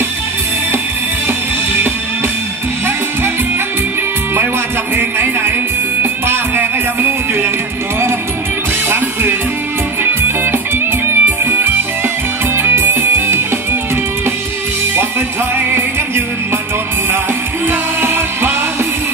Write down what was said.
ไม่ว่าจะเพลงไหนๆป้าแกก็ยังรูดอยู่อย่างเงี้ย ทั้งคืน ความเป็นไทยยังยืนมานนนานล้านพัน